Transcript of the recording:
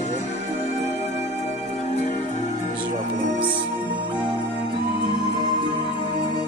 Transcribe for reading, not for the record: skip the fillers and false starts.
Ijro qilamiz.